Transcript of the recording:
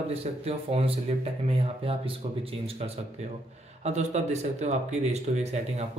आप देख सकते हो phone sleep time है, यहाँ पे आप इसको भी चेंज कर सकते हो। अब दोस्तों आप देख सकते हो आपकी raise to wake setting आपको।